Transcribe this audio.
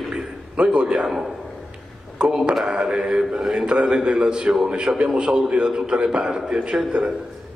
Noi vogliamo comprare, entrare in relazione, ci abbiamo soldi da tutte le parti, eccetera.